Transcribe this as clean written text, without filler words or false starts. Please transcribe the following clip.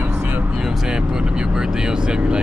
Yourself, you know what I'm saying? Putting up your birthday yourself, you like,